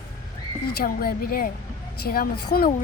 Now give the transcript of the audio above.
이 장구애비를 제가 한번 손에.